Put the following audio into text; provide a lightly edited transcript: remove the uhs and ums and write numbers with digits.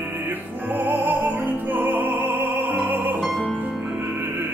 Тихонько.